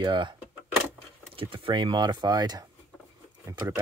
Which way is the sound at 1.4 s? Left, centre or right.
Right.